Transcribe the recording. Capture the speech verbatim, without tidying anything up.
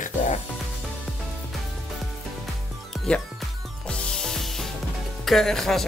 Ja. Ik uh, ga zo.